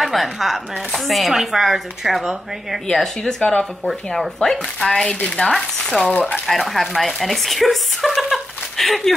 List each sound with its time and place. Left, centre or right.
0.0 s speech: centre
2.9 s speech: centre
5.4 s speech: left
6.4 s speech: centre